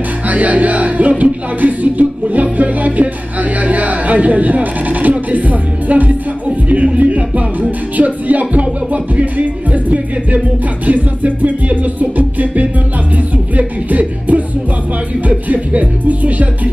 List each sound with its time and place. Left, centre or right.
0.3 s speech: right
3.6 s a sound: right
6.9 s music: right